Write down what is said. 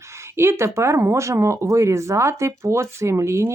І тепер можемо вирізати по цим лініям.